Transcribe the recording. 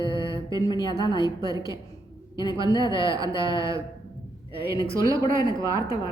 பெண்மணியாக தான் நான் இப்போ இருக்கேன். எனக்கு வந்து அதை அந்த எனக்கு சொல்லக்கூட எனக்கு வார்த்தை.